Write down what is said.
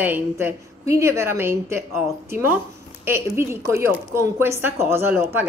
Quindi è veramente ottimo e vi dico, io con questa cosa l'ho pagato.